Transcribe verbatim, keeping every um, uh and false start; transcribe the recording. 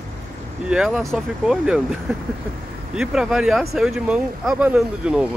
E ela só ficou olhando. E pra variar, saiu de mão abanando de novo.